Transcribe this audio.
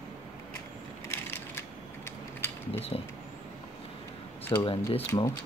This way. So when this move,